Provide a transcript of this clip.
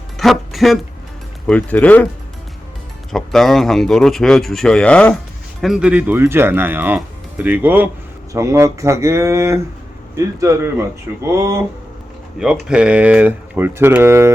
탑캣 볼트를 적당한 강도로 조여 주셔야 핸들이 놀지 않아요. 그리고 정확하게 일자를 맞추고 옆에 볼트를.